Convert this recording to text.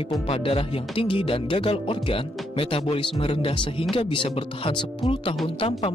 Pompa darah yang tinggi dan gagal organ, metabolisme rendah sehingga bisa bertahan 10 tahun tanpa.